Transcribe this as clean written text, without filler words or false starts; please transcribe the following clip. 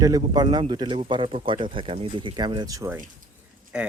লেবু পারলাম, দুইটা লেবু পারার পর কয়টা থাকে আমি দেখি ক্যামেরা ছোঁয়াই।